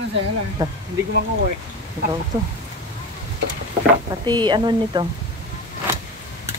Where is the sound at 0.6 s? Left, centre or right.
Centre.